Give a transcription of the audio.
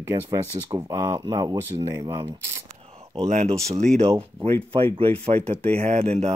Against Francisco, not what's his name, Orlando Salido. Great fight that they had, and